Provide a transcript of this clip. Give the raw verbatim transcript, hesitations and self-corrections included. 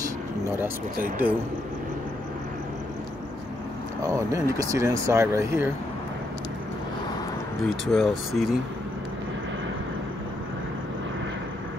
You know, that's what they do. Oh, and then you can see the inside right here. V twelve seating.